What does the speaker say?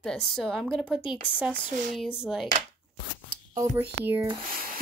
This. So I'm gonna put the accessories like over here.